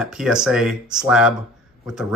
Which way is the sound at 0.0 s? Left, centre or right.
Centre.